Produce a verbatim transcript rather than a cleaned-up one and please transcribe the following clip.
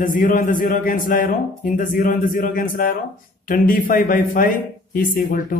Zero இந்த zero cancel ஆயிரும், இந்த ஜீரோ இந்த ஜீரோ கேன்சல் ஆயிரும். Twenty five by five is equal to.